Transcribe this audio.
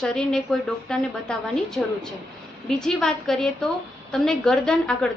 શરીરને કોઈ ડૉક્ટરને બતાવવાની જરૂર છે. બીજી વાત કરીએ તો તમને ગરદન આગળ.